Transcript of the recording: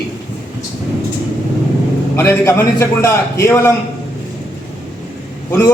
మరి అది గమనించకుండా కేవలం కొనుగోలు.